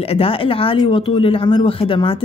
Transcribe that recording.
الأداء العالي وطول العمر وخدمات.